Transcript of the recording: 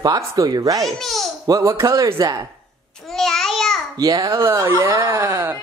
Popsicle, you're right. What color is that? Yellow. Yellow, yeah.